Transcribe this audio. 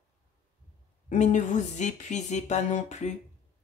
Mais ne vous épuisez pas non plus.